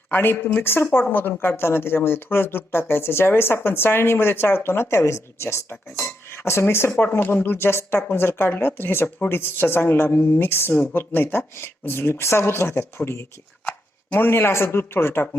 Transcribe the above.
आणि मिक्सर पॉटमधून काढताना त्याच्यामध्ये थोडंच दूध टाकायचं. ज्यावेळेस आपण चाळणीमध्ये चाळतो ना, त्यावेळेस दूध जास्त टाकायचं. असं मिक्सर पॉटमधून दूध जास्त टाकून जर काढलं तर ह्याच्या फोडीचा चांगला मिक्स होत नाही, तर साबूत राहतात फोडी एक एक. म्हणून ह्याला असं दूध थोडं टाकून.